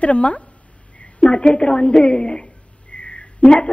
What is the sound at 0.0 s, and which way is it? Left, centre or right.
A woman's voice, left.